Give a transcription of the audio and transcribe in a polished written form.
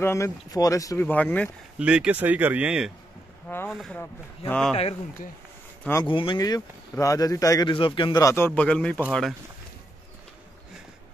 में फॉरेस्ट विभाग ने लेके सही करी है ये। हाँ खराब था। हाँ टाइगर घूमते हैं। हाँ घूमेंगे, ये राजा जी टाइगर रिजर्व के अंदर आता है और बगल में ही पहाड़ है।